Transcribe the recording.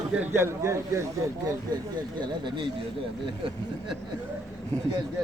Gel gel gel gel gel gel gel gel gel, hele ne diyor, gel gel gel.